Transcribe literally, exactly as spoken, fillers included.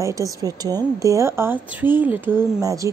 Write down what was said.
It is written, there are three little magic.